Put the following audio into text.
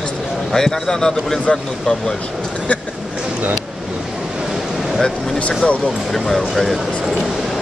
А иногда надо, блин, загнуть побольше. Да. Поэтому не всегда удобно прямая рукоять.